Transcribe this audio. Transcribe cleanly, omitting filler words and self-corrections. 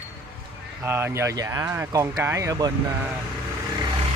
Nhờ giả con cái ở bên.